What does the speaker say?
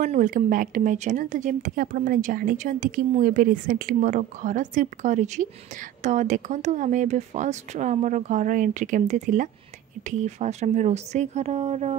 Welcome back to my channel. ତ ଯେମିତିକି ଆପଣମାନେ ଜାଣିଛନ୍ତି କି ମୁଁ ଏବେ ରିସେଣ୍ଟଲି ମୋର ଘର ସିଫ୍ଟ କରିଛି। ତ ଦେଖନ୍ତୁ, ଆମେ ଏବେ ଫାର୍ଷ୍ଟ ଆମର ଘର ଏଣ୍ଟ୍ରି କେମିତି ଥିଲା। ଏଠି ଫାର୍ଷ୍ଟ ଆମେ ରୋଷେଇ ଘରର।